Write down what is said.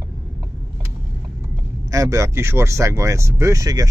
Ebbe a kis országban ez bőséges.